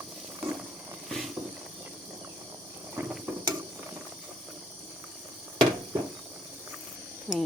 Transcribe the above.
นี่